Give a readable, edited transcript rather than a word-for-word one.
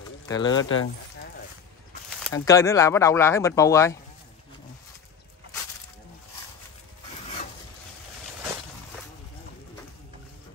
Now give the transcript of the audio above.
Tè lưa hết trơn. Thằng cơi nữa là bắt đầu là thấy mịt mù rồi.